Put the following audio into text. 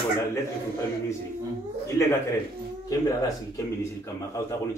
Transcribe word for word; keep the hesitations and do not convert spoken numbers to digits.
La lettre kin premier ministre. Ille ga kere kembe aga sigi kem ministre kamma xawta ko.